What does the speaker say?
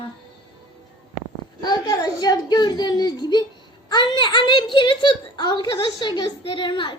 Arkadaşlar, gördüğünüz gibi anne, anne bir kere tut, arkadaşlar gösteririm.